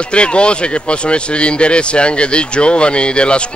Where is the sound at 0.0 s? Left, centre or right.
Left.